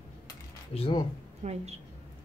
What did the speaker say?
Acıdı mı? Hayır.